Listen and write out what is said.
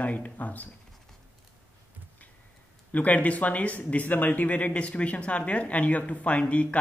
Right answer. Look at this one is, this is the multivariate distributions are there, and you have to find the